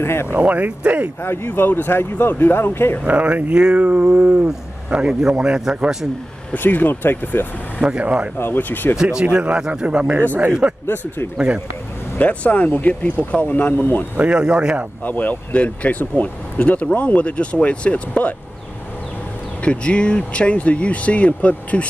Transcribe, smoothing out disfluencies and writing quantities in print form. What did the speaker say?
Happy. I want any Steve. How you vote is how you vote, dude. I don't care. I mean, you don't want to answer that question? But she's going to take the fifth. Okay, all right. Which she should. She did it last time too about Mary Ray. Listen to me. Okay. That sign will get people calling 911. Well, you already have. Well, then, case in point. There's nothing wrong with it just the way it sits, but could you change the UC and put two